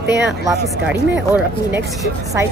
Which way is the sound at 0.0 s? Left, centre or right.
Right.